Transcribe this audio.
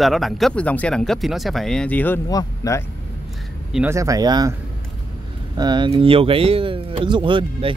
Giờ nó đẳng cấp, dòng xe đẳng cấp thì nó sẽ phải gì hơn đúng không? Đấy. Thì nó sẽ phải nhiều cái ứng dụng hơn. Đây.